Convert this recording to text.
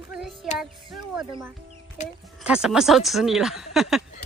不是喜欢吃我的吗？他什么时候吃你了？